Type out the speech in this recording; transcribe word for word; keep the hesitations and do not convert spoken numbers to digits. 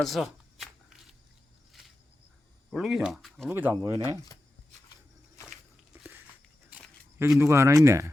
알았어. 얼룩이냐? 얼룩이도 안 보이네. 여기 누가 하나 있네.